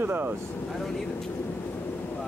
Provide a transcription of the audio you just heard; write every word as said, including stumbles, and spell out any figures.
Those. I don't either.